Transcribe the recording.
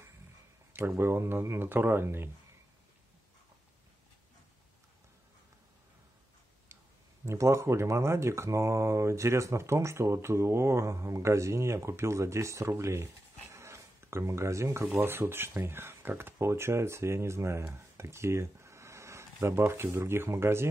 Как бы он натуральный. Неплохой лимонадик, но интересно в том, что вот его в магазине я купил за 10 рублей. Такой магазин круглосуточный. Как это получается, я не знаю. Такие добавки в других магазинах.